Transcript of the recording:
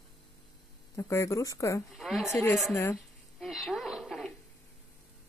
Такая игрушка интересная. И сестры.